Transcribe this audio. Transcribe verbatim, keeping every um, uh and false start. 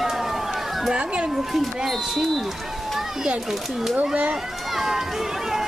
But I gotta go pee bad too. You gotta go pee real bad.